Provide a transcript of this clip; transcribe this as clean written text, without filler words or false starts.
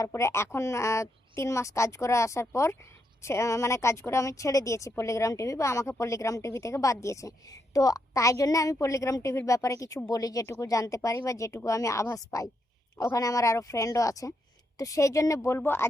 তারপরে এখন 3 মাস কাজ করে আসার পর মানে কাজ করে আমি ছেড়ে দিয়েছি পল্লিগ্রাম টিভি, বা আমাকে পল্লিগ্রাম টিভি থেকে বাদ দিয়েছে। তো তাই জন্য আমি পল্লিগ্রাম টিভির ব্যাপারে কিছু বলি, যেটুকু জানতে পারি বা যেটুকু আমি আভাস পাই। ওখানে আমার আরও ফ্রেন্ডও আছে, তো সেই জন্য বলবো।